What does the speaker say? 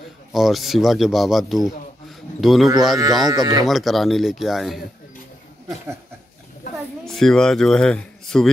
और शिवा के बाबा दोनों को आज गांव का भ्रमण कराने लेके आए हैं। शिवा जो है सुबह।